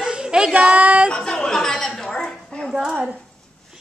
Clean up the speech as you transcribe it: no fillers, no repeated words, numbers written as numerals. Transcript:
Hey guys! Behind that door. Oh my god.